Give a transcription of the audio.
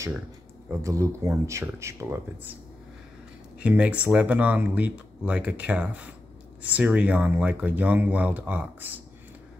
Of the lukewarm church, beloveds. He makes Lebanon leap like a calf, Sirion like a young wild ox.